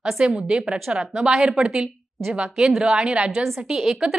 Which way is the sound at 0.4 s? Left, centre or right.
Centre.